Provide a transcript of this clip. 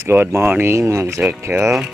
Good morning, mga circle.